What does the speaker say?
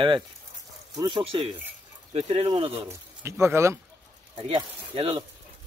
Evet. Bunu çok seviyor. Götürelim ona doğru. Git bakalım. Hadi gel. Gel oğlum.